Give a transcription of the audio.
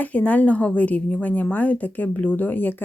Для фінального вирівнювання маю таке блюдо, яке